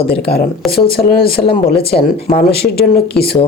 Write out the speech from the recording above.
কারণ। রাসূল সাল্লাল্লাহু আলাইহি সাল্লাম বলেছেন, মানুষের জন্য কিছু